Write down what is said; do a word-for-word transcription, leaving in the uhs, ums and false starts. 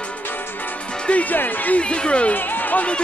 D J Easy Groove on the